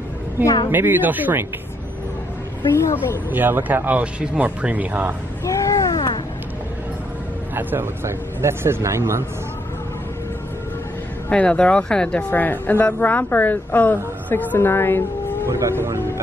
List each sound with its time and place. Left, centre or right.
0.7 s speech: right
2.8 s speech: left
3.3 s speech: right
5.4 s a sound: left
5.9 s a sound: left
7.5 s a man's voice: right
11.2 s speech: centre
12.3 s a woman's voice: left